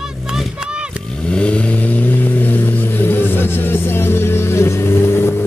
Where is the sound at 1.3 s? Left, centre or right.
Centre.